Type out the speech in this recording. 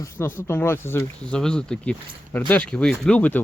В наступному році завезуть такі РДшки, ви їх любите.